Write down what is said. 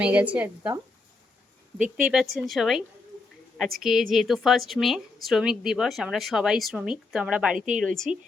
গেছে একদম, দেখতেই পাচ্ছেন সবাই। আজকে যেহেতু 1 মে শ্রমিক দিবস, আমরা সবাই শ্রমিক, তো আমরা বাড়িতেই রয়েছি।